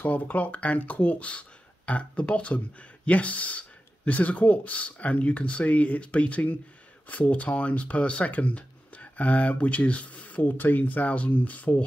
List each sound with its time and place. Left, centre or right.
0.0 s speech: left